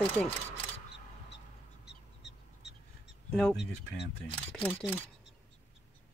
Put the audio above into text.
I think. Nope. I think he's panting. Panting.